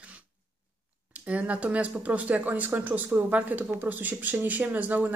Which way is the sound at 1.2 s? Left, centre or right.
Right.